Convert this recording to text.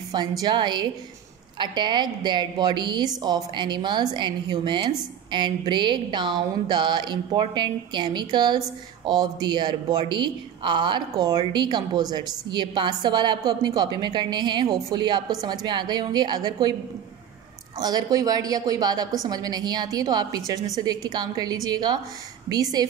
Fungi attack dead bodies of animals and humans and break down the important chemicals of their body are called decomposers. ये 5 सवाल आपको अपनी copy में करने हैं। होपफुली आपको समझ में आ गए होंगे। अगर कोई वर्ड या कोई बात आपको समझ में नहीं आती है तो आप पिक्चर्स में से देख के काम कर लीजिएगा। Be safe.